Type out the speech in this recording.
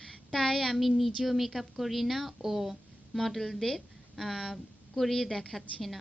তাই আমি নিজেও মেকআপ করি না ও মডেলদের করিয়ে দেখাচ্ছি না।